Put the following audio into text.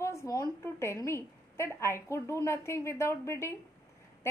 Was wont to tell me that I could do nothing without bidding.